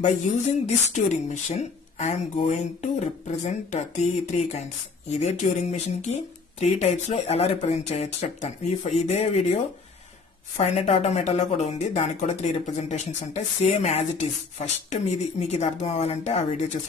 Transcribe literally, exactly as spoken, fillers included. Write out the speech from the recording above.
By using this Turing machine I'm going to represent three three kinds. ఇదే Turing machine కి three types లో ఎలా represent చేయొచ్చు చెప్తాను. ఈ ఇదే వీడియో ఫైనైట్ ఆటోమేటాలో కూడా ఉంది, దానికి కూడా త్రీ రిప్రజెంటేషన్స్ ఉంటాయి, same as it is. First మీది మీకు ఇది అర్థం అవ్వాలంటే ఆ వీడియో చూసి.